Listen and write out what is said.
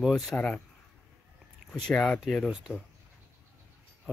बहुत सारा खुशी आती है दोस्तों।